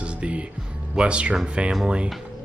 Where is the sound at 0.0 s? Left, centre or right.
Right.